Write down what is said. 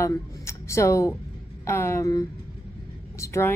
It's drying.